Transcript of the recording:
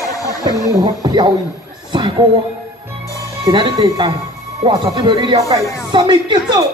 长发飘逸，三个我。今仔日地界，我绝对予你了解，啥物叫做。